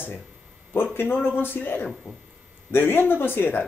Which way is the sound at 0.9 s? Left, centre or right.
Left.